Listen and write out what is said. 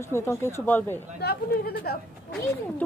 তোমাকে কিছু বলবে।